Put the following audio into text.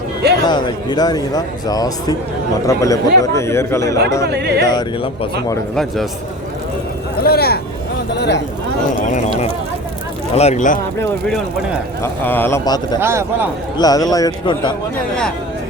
ஆனால் அந்த கிடாரிங்க தான் ஜாஸ்தி. மட்றப்பள்ளியை பொறுத்த வரைக்கும் ஏற்காலையில் விட கிடாரிங்கெல்லாம் பசு மாடுங்க தான் ஜாஸ்தி. வணக்கம் வணக்கம். நல்லா இருக்கீங்களா? அப்படியே ஒரு வீடியோ ஒன்று பண்ணுங்க. அதெல்லாம் பார்த்துட்டேன். போகலாம். இல்லை, அதெல்லாம் எடுத்துட்டு வந்துட்டேன்.